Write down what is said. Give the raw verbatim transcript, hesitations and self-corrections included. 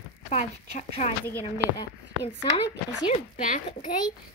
Five tr- tries to get him to do that. And Sonic, is your back okay?